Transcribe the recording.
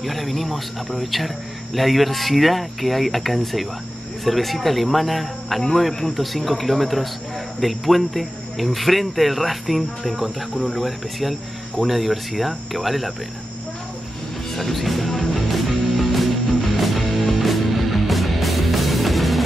Y ahora vinimos a aprovechar la diversidad que hay acá en Ceiba. Cervecita alemana a 9.5 kilómetros del puente, enfrente del rafting, te encontrás con un lugar especial, con una diversidad que vale la pena. Saludcita.